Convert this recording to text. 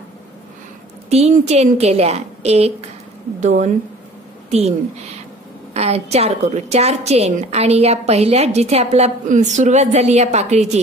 3 chain केल्या, 1 2 3 4 करू, 4 chain. आणि या पहिल्या जिथे आपला सुरुवात झाली या पाकळीची.